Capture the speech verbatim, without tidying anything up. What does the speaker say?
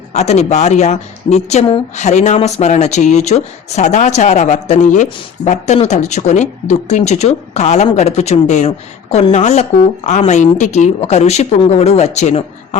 అతని భార్య నిత్యము హరినామ స్మరణ చేయుచు సదాచార వర్తనియే భర్తను తలుచుకొని దుఃఖించుచు కాలం గడుపుచుండేను. కొన్నాళ్లకు ఆమె ఇంటికి ఒక ఋషి పుంగవుడు వచ్చెను.